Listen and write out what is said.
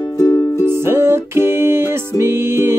So kiss me.